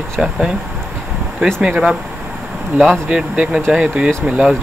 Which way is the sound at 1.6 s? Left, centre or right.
Centre.